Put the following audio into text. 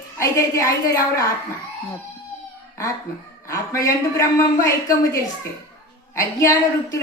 అయితే అయ్యగారు ఎవరు? ఆత్మ. ఆత్మ ఆత్మ ఎందు బ్రహ్మము ఐక్యము తెలిస్తే అజ్ఞాన వృత్తులు.